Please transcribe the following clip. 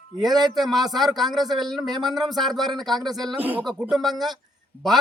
ఏదైతే మా సార్ కాంగ్రెస్ వెళ్ళినా మేమందరం సార్ ద్వారానే కాంగ్రెస్ వెళ్ళినాం. ఒక కుటుంబంగా.